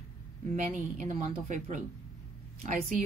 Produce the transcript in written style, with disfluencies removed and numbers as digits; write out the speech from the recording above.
Many in the month of April. I see.